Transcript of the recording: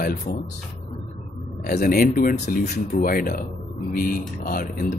Phones. As an end-to-end solution provider, we are in the